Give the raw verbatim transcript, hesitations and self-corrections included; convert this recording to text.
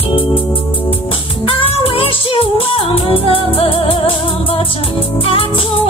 I wish you were my lover, but you act so.